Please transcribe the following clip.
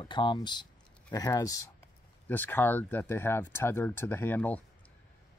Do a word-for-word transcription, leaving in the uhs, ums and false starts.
It comes, it has this card that they have tethered to the handle.